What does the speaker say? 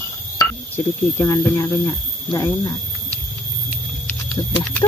Sedikit, jangan banyak-banyak, nggak enak. Sudah.